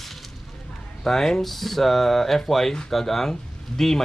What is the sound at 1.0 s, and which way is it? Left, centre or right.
Speech, centre.